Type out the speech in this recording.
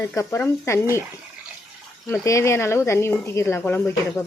அதுக்கப்புறம் தண்ணி நம்ம தேவையான அளவு தண்ணி ஊற்றிக்கிடலாம் குழம்பு வைக்கிறப்ப.